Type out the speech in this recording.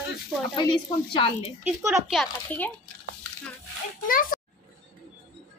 अब पहले इसको हम चाल ले, इसको रख के आता, ठीक है। इतना।